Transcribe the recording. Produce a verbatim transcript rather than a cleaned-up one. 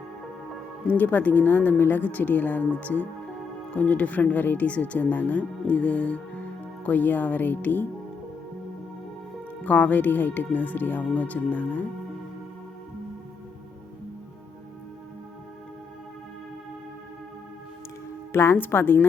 இங்கே பார்த்திங்கன்னா இந்த மிளகு செடியெல்லாம் இருந்துச்சு. கொஞ்சம் டிஃப்ரெண்ட் வெரைட்டிஸ் வச்சுருந்தாங்க. இது கொய்யா variety, Kaveri hitech nursery அவங்க வச்சுருந்தாங்க. பிளான்ட்ஸ் பார்த்திங்கன்னா.